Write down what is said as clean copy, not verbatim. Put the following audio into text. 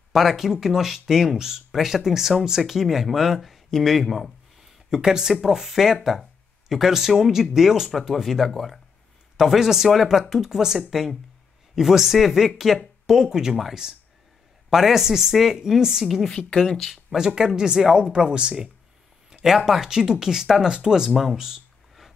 Para aquilo que nós temos. Preste atenção nisso aqui, minha irmã e meu irmão. Eu quero ser profeta, eu quero ser homem de Deus para a tua vida agora. Talvez você olhe para tudo que você tem e você vê que é pouco demais. Parece ser insignificante, mas eu quero dizer algo para você. É a partir do que está nas tuas mãos,